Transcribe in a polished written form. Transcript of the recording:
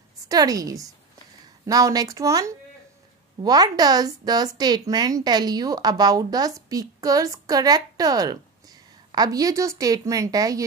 Studies. Now next one. What does the statement tell you about the speaker's character? अब ये जो statement है, ये